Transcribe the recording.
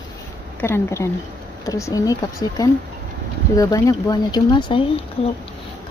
Keren-keren. Terus ini kapsikan juga banyak buahnya, cuma saya kalau